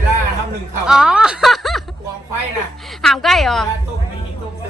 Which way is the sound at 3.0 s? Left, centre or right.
Centre.